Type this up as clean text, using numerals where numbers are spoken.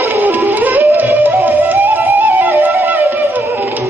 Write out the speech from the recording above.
(no speech)